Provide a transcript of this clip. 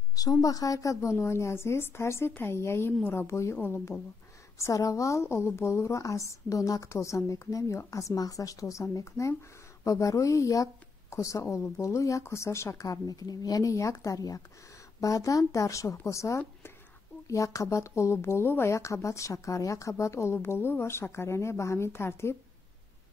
Шом ба хайр, кадбонувони азиз. Тарзи таҳияи мураббои олуболу. Сараввал олуболуро аз донак тоза мекунем ё аз мағзаш тоза мекунем ва барои як коса олуболу як коса шакар мекунем, яъне як дар як. Баъдан дар шоҳкоса як қабат олуболу ва як қабат шакар, як қабат олуболу ва шакар, яъне ба ҳамин тартиб.